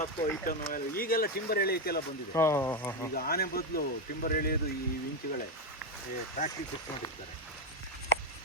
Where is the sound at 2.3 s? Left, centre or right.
Centre.